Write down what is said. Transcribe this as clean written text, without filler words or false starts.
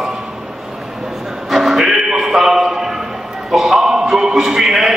एक उस्ताद। तो हम जो कुछ भी हैं।